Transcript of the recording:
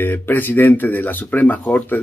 Presidente della Suprema Corte.